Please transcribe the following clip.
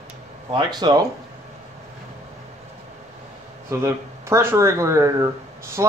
Like so. So the pressure regulator